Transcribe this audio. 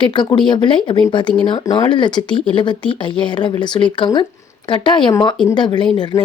கேட்கக்கூடிய விலை அப்படின்னு பார்த்தீங்கன்னா 4,75,000 ரூபா விலை சொல்லியிருக்காங்க. கட்டாயமாக இந்த விலை நிர்ணயம்.